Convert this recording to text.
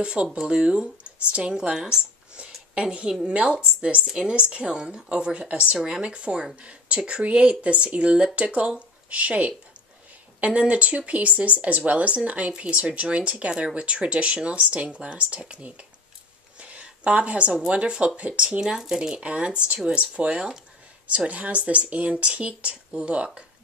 Beautiful blue stained glass, and he melts this in his kiln over a ceramic form to create this elliptical shape. And then the two pieces, as well as an eyepiece, are joined together with traditional stained glass technique. Bob has a wonderful patina that he adds to his foil, so it has this antiqued look.